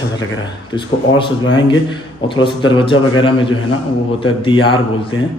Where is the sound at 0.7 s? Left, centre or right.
Centre.